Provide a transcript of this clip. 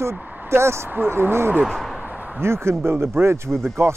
So desperately needed. You can build a bridge with the